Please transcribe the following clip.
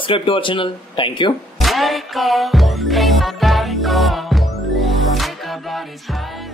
Subscribe to our channel. Thank you. Let it go, can't nobody go. Take our bodies higher.